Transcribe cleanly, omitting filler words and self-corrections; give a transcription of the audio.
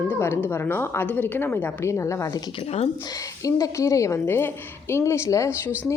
வந்து வறுந்து வரணும். அது வரைக்கும் நம்ம இதை அப்படியே நல்லா வதக்கிக்கலாம். இந்த கீரையை வந்து இங்கிலீஷில் சுஸ்னி.